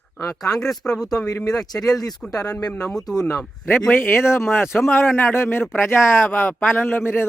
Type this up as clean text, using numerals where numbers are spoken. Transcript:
కాంగ్రెస్ ప్రభుత్వం వీరి మీద చర్యలు తీసుకుంటారని మేము నమ్ముతూ ఉన్నాం. రేపు ఏదో సోమవారం నాడు మీరు ప్రజా పాలనలో మీరు.